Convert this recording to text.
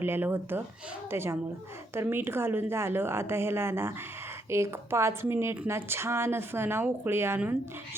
होतं त्याच्यामुळं. तर मीठ घालून झालं. आता ह्याला ना एक 5 मिनिट ना छान असं ना उकळी आणून.